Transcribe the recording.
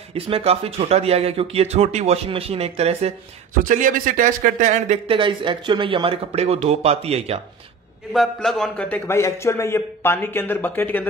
इसमें काफी छोटा दिया गया क्योंकि ये छोटी वॉशिंग मशीन है एक तरह से। सो चलिए अब इसे टेस्ट करते हैं एंड देखते हैं गाइस एक्चुअल में ये हमारे कपड़े को धो पाती है क्या। एक बार प्लग ऑन करते हैं कि भाई एक्चुअल में ये पानी के अंदर बकेट के अंदर।